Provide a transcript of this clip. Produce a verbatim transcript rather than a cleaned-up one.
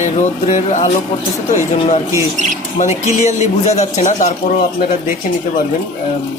রৌদ্রের আলো পড়তেছে তো এই জন্য আর কি মানে ক্লিয়ারলি বোঝা যাচ্ছে না, তারপরও আপনারা দেখে নিতে পারবেন।